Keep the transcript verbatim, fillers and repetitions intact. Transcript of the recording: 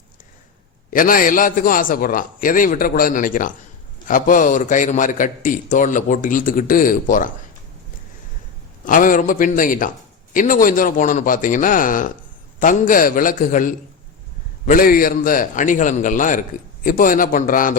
ஏன்னா எல்லாத்துக்கும் ஆசைப்படுறான், எதையும் விட்டுறக்கூடாதுன்னு நினைக்கிறான். அப்போ ஒரு கயிறு மாதிரி கட்டி தோளில் போட்டு இழுத்துக்கிட்டு போகிறான். அவன் ரொம்ப பின்தங்கிட்டான். இன்னும் கொஞ்சம் தூரம் போனோன்னு பார்த்தீங்கன்னா தங்க விளக்குகள், விலை உயர்ந்த அணிகலன்கள்லாம் இருக்குது. இப்போ என்ன பண்ணுறான், அந்த